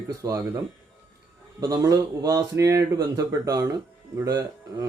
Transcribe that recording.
സ്വാഗതം. അപ്പോൾ നമ്മൾ ഉപാസനയായിട്ട് ബന്ധപ്പെട്ടാണ് ഇവിടെ.